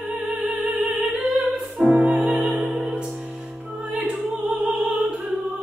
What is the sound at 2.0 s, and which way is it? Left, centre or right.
Music, right.